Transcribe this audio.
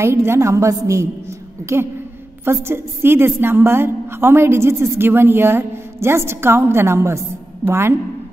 Write the numbers name. Okay. First see this number. How many digits is given here? Just count the numbers. 1,